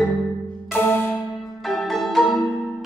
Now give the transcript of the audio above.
(no speech)